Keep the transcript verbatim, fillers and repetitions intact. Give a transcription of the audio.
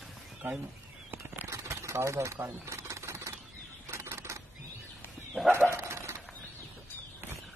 काय नाही, काय काय काय नाही.